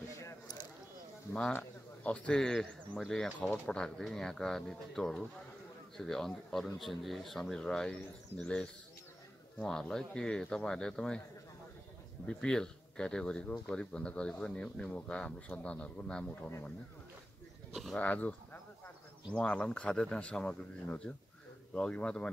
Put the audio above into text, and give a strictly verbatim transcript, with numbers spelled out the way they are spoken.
मा अस्ति मैले यहाँ खबर पठाएको थिएँ यहाँका नेतृत्वहरू श्री अरुण सिंहजी, समीर राई, निलेश, उहाँहरूलाई के तपाईँहरूले एकदमै बिपिएल क्याटेगोरीको गरिबभन्दा गरिबको नि निमुखा हाम्रो सन्तानहरूको नाम उठाउनु भन्ने र आज उहाँहरूलाई पनि खाद्यान्न सामग्री दिनु थियो। र अघि मात्र मैले।